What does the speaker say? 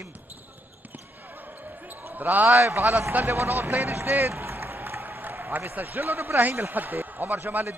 Drive على السلة ونقطتين جديد عم يسجلهم إبراهيم الحدي. عمر جمال.